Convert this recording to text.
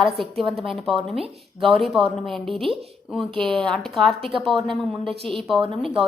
శక్తివంతమైన పౌర్ణమి గౌరీ పౌర్ణమి అండి ఇది. అంటే కార్తీక పౌర్ణమి ముందొచ్చి ఈ పౌర్ణమిని గౌరీ.